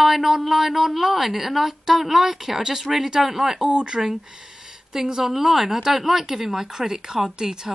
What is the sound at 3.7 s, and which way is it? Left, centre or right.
A woman's voice, right.